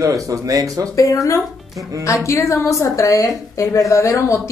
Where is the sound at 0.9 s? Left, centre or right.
Left.